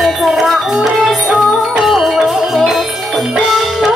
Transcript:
Wis.